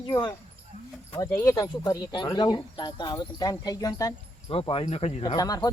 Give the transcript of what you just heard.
ગયો હે. હવે જઈએ તને શું કરીએ? ટાઈમ ઘરે જાવું? હવે તો ટાઈમ થઈ ગયો ને તાન. તો પાડી નખાઈ દીધા. તમારે.